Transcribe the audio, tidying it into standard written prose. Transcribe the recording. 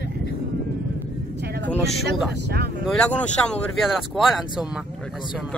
Cioè, la bambina Conosciuta. Noi la conosciamo per via della scuola, insomma. Ecco, Adesso.